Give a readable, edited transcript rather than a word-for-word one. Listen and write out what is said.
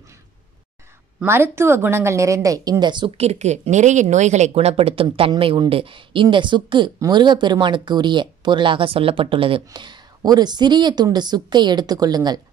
மருத்துவ குணங்கள் நிறைந்த இந்த சுக்கிற்கு நிறைய நோய்களை குணப்படுத்தும் தன்மை உண்டு. இந்த சுக்கு முருகப்பெருமானுக்கு உரிய பொருளாக சொல்லப்பட்டுள்ளது. ஒரு சிறிய துண்டு சுக்கை எடுத்துக்கொள்ளுங்கள்.